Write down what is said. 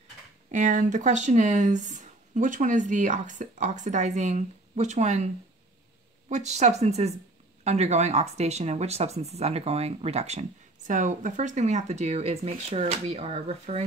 And the question is, which one is the oxidizing, which substance is undergoing oxidation and which substance is undergoing reduction? So the first thing we have to do is make sure we are referring